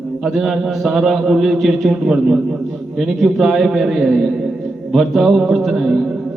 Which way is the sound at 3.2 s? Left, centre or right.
Centre.